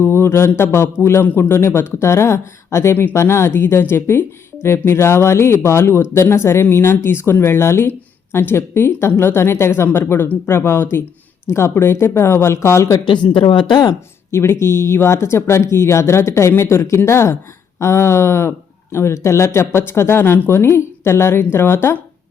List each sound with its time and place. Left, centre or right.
0.0 s speech: left
13.1 s speech: left
14.3 s speech: left